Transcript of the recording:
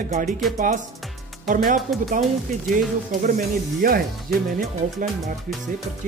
गाड़ी के पास और मैं आपको बताऊं कि ये जो कवर मैंने लिया है ये मैंने ऑफलाइन मार्केट से परचेज।